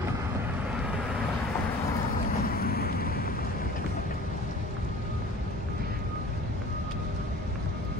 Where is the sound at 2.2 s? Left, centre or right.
Left.